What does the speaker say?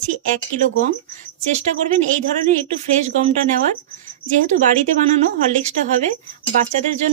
1 kilo গম। চেষ্টা করবেন এই ধরনের একটু ফ্রেশ গমটা নেওয়ার, যেহেতু বাড়িতে বানানো হরলিক্সটা হবে, বাচ্চাদের জন্য।